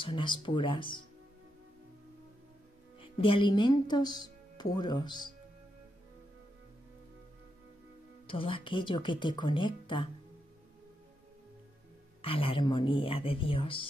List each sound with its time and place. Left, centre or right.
0.0 s speech: centre
3.0 s speech: centre
8.3 s speech: centre
12.2 s speech: centre